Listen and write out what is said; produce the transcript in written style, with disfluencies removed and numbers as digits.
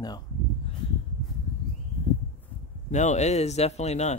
No. No, it is definitely not.